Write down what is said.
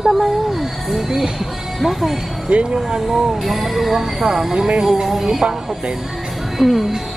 Tama yun. Hindi. Bakit? Yan yung ano. Yung may uwang ka. Yung may uwang, yung parang hotel.